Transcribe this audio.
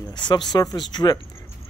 Subsurface drip.